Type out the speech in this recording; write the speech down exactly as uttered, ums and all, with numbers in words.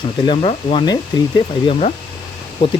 তাহলে আমরা ওয়ানে, থ্রিতে, ফাইভে আমরা প্রতি।